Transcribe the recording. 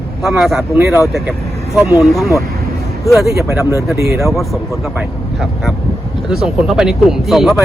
พระมหากษัตริย์ตรงนี้เราจะเก็บข้อมูลทั้งหมด เพื่อที่จะไปดำเนินคดีแล้วก็ส่งคนเข้าไป ครับ ครับ คือส่งคนเข้าไปในกลุ่มที่ ส่งเข้าไป